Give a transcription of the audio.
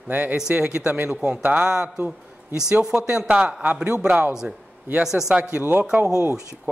Né? Esse erro aqui também no contato. E se eu for tentar abrir o browser e acessar aqui localhost,